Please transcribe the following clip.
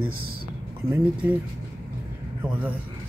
This community.